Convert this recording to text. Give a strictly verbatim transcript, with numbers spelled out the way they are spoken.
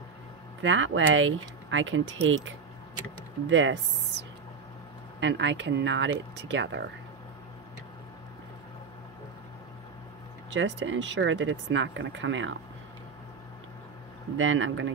That way I can take this and I can knot it together just to ensure that it's not gonna come out. Then I'm gonna